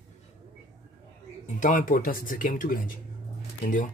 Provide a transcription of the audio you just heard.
Então a importância disso aqui é muito grande, entendeu?